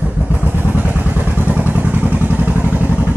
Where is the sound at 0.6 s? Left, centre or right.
Right.